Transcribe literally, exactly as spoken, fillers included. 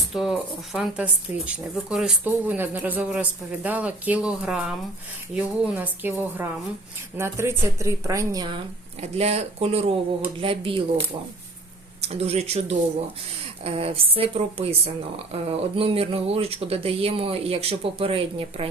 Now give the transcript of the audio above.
Фантастичне. Використовую, неодноразово розповідала, кілограм. Його у нас кілограм на тридцять три прання для кольорового, для білого. Дуже чудово. Все прописано. Одну мірну ложечку додаємо, якщо попереднє прання.